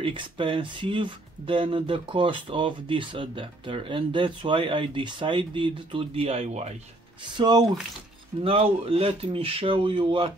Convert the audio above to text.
Expensive than the cost of this adapter, and that's why I decided to DIY. So now let me show you what